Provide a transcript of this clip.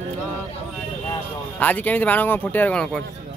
ଆଜି କେମିତି ବାଣ କ'ଣ ଫୁଟିବାର କ'ଣ କୁହନ୍ତୁ?